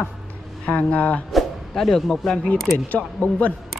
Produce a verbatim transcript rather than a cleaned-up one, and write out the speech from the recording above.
Hàng đã được Mộc Lan Huy tuyển chọn bông vân.